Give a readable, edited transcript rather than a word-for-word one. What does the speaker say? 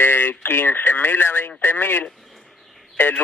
15,000 a 20,000. El